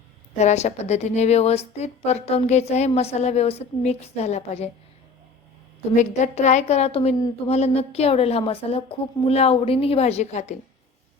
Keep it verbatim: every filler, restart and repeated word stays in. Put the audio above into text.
तर अशा पद्धतीने व्यवस्थित परतवून घ्यायचं आहे. मसाला व्यवस्थित मिक्स झाला पाहिजे. तुम्ही एकदा ट्राय करा, तुम्ही तुम्हाला नक्की आवडेल हा मसाला. खूप मुलं आवडीने ही भाजी खातील.